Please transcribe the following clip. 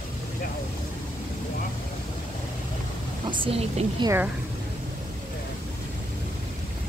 I don't see anything here.